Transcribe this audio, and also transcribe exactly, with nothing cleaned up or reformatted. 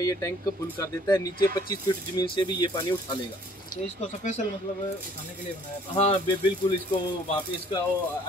ये tank full कर देता है। नीचे पच्चीस फीट जमीन से भी ये पानी उठा लेगा। तो इसको स्पेशल मतलब उठाने के लिए बनाया? हाँ बिल्कुल, इसको वहाँ पे इसका।